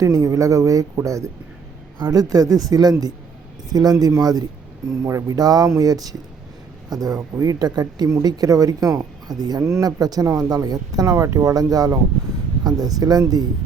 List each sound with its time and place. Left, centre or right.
0.0 s speech: right
2.0 s speech: right
5.0 s speech: right
9.6 s speech: right
11.0 s speech: right